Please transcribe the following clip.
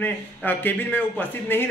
Cabin में उपस्थित नहीं।